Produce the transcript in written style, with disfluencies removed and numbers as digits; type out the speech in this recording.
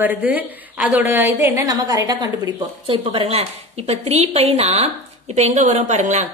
வருது, அதோட இது என்ன நம்ம கரெக்டா கண்டுபிடிப்போம். ஸோ இப்போ பாருங்களேன், இப்போ 3 பைனா இப்போ எங்க வரும் பாருங்களேன்.